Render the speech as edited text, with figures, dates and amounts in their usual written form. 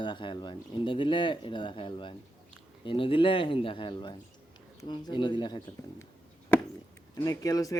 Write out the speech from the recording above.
খাইলবান, ইন্দা দিলে এটা খাইলবান, এনে দিলে হিন্দা খাইলবান, এনে দিলে খাইতে পারতেন না। এনে কেলো।